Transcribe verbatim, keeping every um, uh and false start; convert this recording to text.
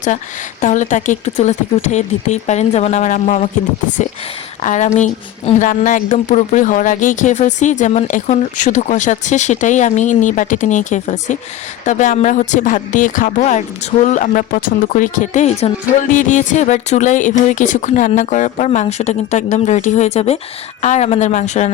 তাহলে তাকে একটু চুলা থেকে উঠিয়ে দিতেই পারেন, যেমন আমার আম্মু আমাকে দিতেছে। আর আমি রান্না একদম পুরোপুরি হওয়ার আগেই খেয়ে ফেলছি, যেমন এখন শুধু কষাচ্ছে সেটাই আমি নিয়ে বাটিতে নিয়ে খেয়ে ফেলছি। তবে আমরা হচ্ছে ভাত দিয়ে খাবো, আর ঝোল আমরা পছন্দ করি খেতে, এই জন্য ঝোল দিয়ে দিয়েছে। এবার চুলায় এভাবে কিছুক্ষণ রান্না করার পর মাংসটা কিন্তু একদম রেডি হয়ে যাবে। আর আমাদের মাংস রান্না।